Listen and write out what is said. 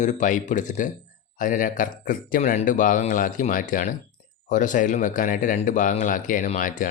ഒരു പൈപ്പ് എടുത്തിട്ട് അതിനെ കൃത്യം രണ്ട് ഭാഗങ്ങളാക്കി മാറ്റുകയാണ്. ഓരോ സൈഡിലും വെക്കാനായിട്ട് രണ്ട് ഭാഗങ്ങളാക്കി അതിനെ മാറ്റുകയാണ്.